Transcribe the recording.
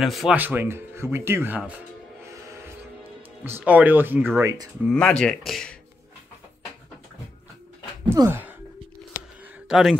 And Flashwing, who we do have. It's already looking great. Magic. That didn't